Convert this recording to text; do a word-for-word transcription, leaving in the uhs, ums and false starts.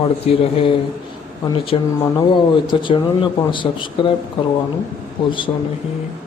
મળતી રહે અને ચેનલમાં નવા હોય તો ચેનલને પણ સબસ્ક્રાઈબ કરવાનું ભૂલશો નહીં.